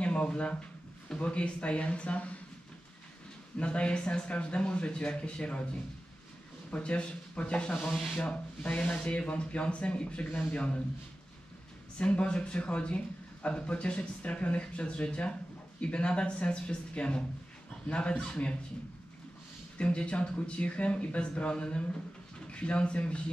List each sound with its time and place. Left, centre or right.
0.0 s speech: left
3.5 s speech: left
6.7 s speech: left
7.9 s speech: centre
8.3 s speech: left
8.9 s speech: left
12.0 s speech: left
19.8 s speech: left